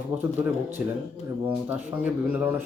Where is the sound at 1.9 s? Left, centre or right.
Centre.